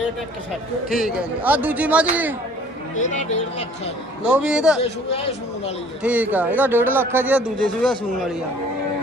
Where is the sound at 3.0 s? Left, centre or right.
Centre.